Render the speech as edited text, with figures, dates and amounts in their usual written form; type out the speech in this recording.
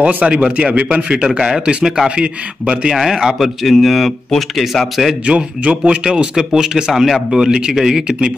बहुत सारी भर्तियां, वेपन फिटर का है, तो इसमें काफ़ी भर्तियां हैं। आप पोस्ट के हिसाब से जो पोस्ट है उसके पोस्ट के सामने आप लिखी गई कि कितनी।